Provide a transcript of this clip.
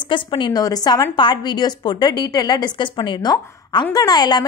Discuss பண்ணியிருந்தோம். ஒரு 7 part videos போட்டு டீட்டெயிலாக டிஸ்கஸ் பண்ணியிருந்தோம். அங்கே நான் எல்லாமே.